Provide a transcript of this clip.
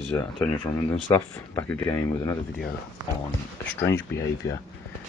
Is Antonio from London Stuff, back again with another video on strange behavior.